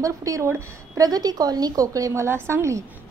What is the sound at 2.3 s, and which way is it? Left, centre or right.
Speech, right.